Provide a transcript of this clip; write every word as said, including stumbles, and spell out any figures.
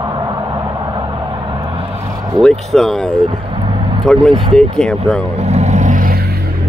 Lakeside, Tugman State Campground.